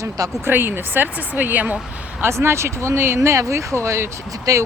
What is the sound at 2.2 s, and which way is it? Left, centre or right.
Speech, right.